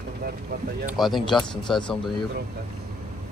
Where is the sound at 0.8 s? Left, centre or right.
Centre.